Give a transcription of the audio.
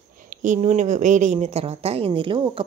ఈ నూనె వేడైన తర్వాత ఇందులో ఒక